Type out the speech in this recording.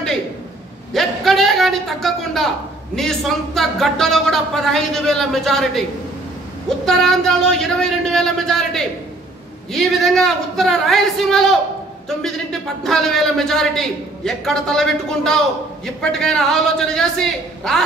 ఎక్కడే కానీ తగ్గకుండా నీ సొంత గడ్డలో కూడా 15,000 మెజారిటీ, ఉత్తరాంధ్రలో 22,000 మెజారిటీ, ఈ విధంగా ఉత్తర రాయలసీమలో 9 నుండి 14,000 మెజారిటీ. ఎక్కడ తలబెట్టుకుంటావు? ఇప్పటికైనా ఆలోచన చేసి.